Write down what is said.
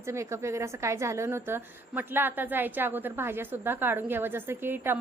Makeup वगैरे असं काय झालं नव्हतं. म्हटलं आता जायच्या अगोदर भाज्यासुद्धा काढून घ्यावं, जसं की.